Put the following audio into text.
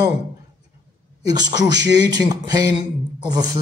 Excruciating pain of a